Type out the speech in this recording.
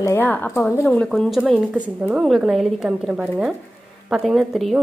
இல்லையா? அப்போ வந்து நான் உங்களுக்கு கொஞ்சமாக இங்கு சிந்தணும். உங்களுக்கு நான் எழுதி காமிக்கிறேன் பாருங்கள். பார்த்தீங்கன்னா தெரியும்.